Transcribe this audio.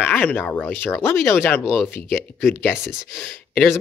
I'm not really sure. Let me know down below if you get good guesses. And there's a